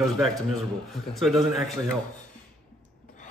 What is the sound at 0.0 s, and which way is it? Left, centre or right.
A man's voice, centre.